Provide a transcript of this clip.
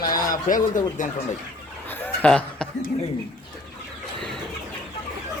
పేగులతో కూడా తింటుండయి.